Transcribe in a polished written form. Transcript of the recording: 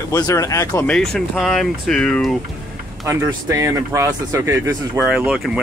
Was there an acclimation time to understand and process, okay, this is where I look and when